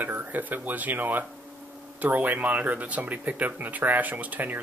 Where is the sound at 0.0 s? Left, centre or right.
Right.